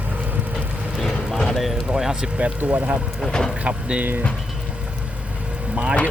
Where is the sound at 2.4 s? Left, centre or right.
Right.